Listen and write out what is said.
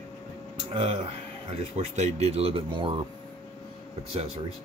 I just wish they did a little bit more accessories.